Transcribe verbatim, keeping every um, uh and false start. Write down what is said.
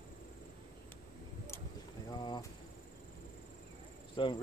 This thing off. Still haven't